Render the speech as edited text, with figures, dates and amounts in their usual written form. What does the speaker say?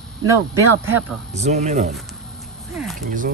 No, bell pepper. Zoom in on it. Can you zoom?